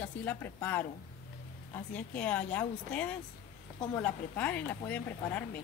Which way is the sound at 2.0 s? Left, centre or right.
Centre.